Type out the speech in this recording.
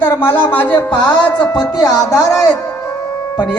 तर मला माझे पाच पती आधार आहेत, पण.